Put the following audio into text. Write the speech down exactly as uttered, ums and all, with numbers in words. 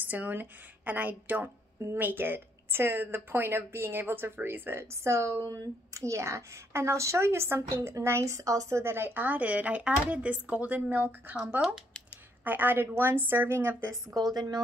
Soon, and I don't make it to the point of being able to freeze it. So yeah, and I'll show you something nice also that I added. I added this golden milk combo. I added one serving of this golden milk.